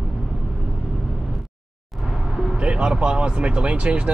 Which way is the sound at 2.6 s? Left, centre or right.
Right.